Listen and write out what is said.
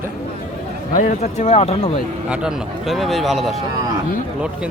ভাই এটা চাচ্ছে ভাই 58 ভাই। 58। ফ্রেমে বেশ ভালো দর্শক, লোড।